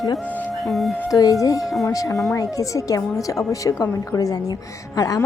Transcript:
তো এই যে আমার সানামা এঁকেছে, কেমন হয়েছে অবশ্যই কমেন্ট করে জানিও। আর আমার।